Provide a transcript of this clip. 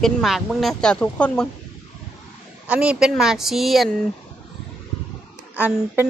เป็นหมากเบิ่งนะจ้ะทุกคนเบิ่ง อันนี้เป็นหมากสีอันเป็น